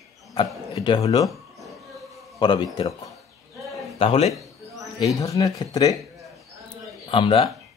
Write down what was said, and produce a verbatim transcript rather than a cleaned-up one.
আর এটা হলো পরাবৃত্তের অক্ষ। তাহলে এই ধরনের ক্ষেত্রে আমরা।